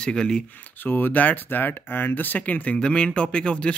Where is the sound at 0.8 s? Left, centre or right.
Left.